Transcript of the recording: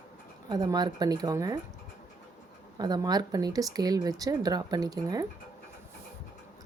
அதை மார்க் பண்ணிக்கோங்க. அதை மார்க் பண்ணிவிட்டு ஸ்கேல் வச்சு ட்ரா பண்ணிக்கோங்க.